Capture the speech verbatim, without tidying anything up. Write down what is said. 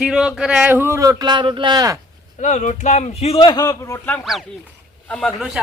શીરો કરાય હું રોટલા રોટલા. એટલે રોટલા શીરો હપ રોટલામાં ખાસી આ મગનો.